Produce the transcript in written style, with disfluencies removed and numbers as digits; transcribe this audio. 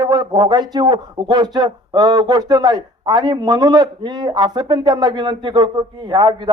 भोगायची गोष्ट नाही. आणि म्हणूनच मी असं पण त्यांना विनंती करतो की ह्या विधान.